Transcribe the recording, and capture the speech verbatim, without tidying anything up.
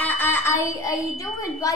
I, I, I do it by.